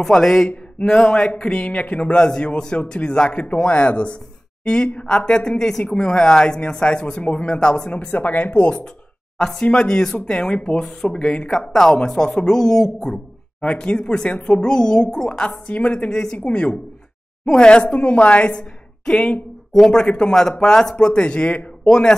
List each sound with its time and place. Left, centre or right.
0.0 s speech: centre
8.1 s speech: left
9.4 s speech: centre
13.6 s speech: left
16.1 s a woman's voice: centre
21.0 s speech: left
21.8 s speech: centre